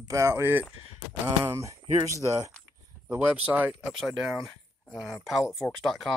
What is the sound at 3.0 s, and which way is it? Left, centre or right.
Speech, centre.